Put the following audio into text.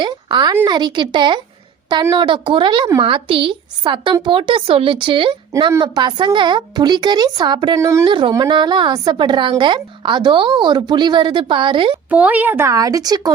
ஆண் நரிக்கிட்ட தன்னோட குரலை மாத்தி சத்தம் போட்டு சொல்லுச்சு, நம்ம பசங்க புலிக்கறி சாப்பிடணும்னு ரொம்ப நாளா ஆசைப்படுறாங்க. அதோ ஒரு புலி வருது பாரு, போய் அதை அடிச்சு.